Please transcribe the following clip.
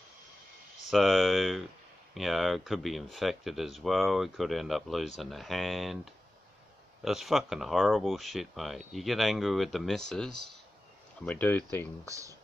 So, you know, it could be infected as well. It could end up losing a hand. That's fucking horrible shit, mate. You get angry with the missus, and we do things.